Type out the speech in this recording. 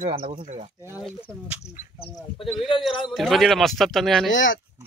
తిరుపతి మస్తు వస్తుంది కానీ.